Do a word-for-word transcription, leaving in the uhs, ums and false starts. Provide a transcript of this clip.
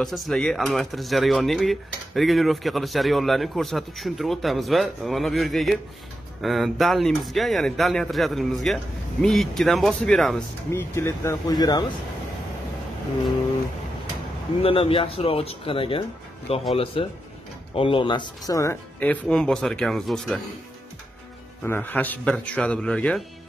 Sizlarga almashtirish jarayonini, регулировка qilish jarayonlarini ko'rsatib, tushuntirib o'tamiz va mana bu yerdagi дальний imizga, ya'ni дальний отражатель imizga Mi ikki dan bosib beramiz. Mi ikki leddan qo'yib beramiz. Bundan ham yaxshirog'i chiqqan ekan, xudo xolasa. Alloh nasib qilsa, mana F o'n bosar ekanmiz, do'stlar. Mana H bir tushadi bularga.